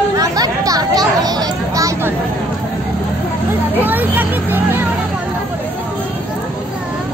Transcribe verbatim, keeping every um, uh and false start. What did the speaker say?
আবার টাটা বলে গেছে, তাই জন্য। গোলটাকে দেখে ওরা বন্ধ করে।